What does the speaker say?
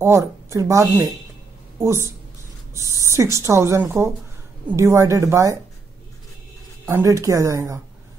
और फिर बाद में उस 6,000 को डिवाइडेड बाय 100 किया जाएगा।